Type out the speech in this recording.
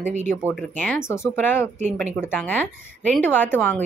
வந்து வீடியோ போட்டிருக்கேன். ஸோ சூப்பராக க்ளீன் பண்ணி கொடுத்தாங்க. 2 வாத்து வாங்கி.